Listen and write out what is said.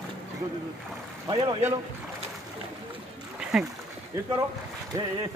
हाँ, ये लो, ये लो। ये करो। ये।